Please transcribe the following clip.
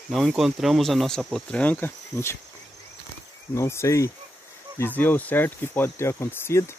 Não encontramos a nossa potranca. A gente não sei dizer o certo que pode ter acontecido.